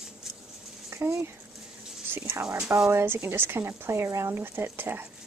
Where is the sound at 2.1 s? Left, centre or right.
Right.